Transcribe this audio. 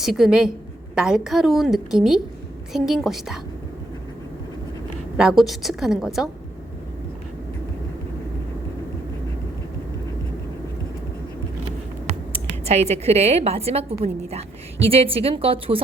지금의 날카로운 느낌이 생긴 것이다 라고 추측하는 거죠. 자, 이제 글의 마지막 부분입니다. 이제 지금껏 조선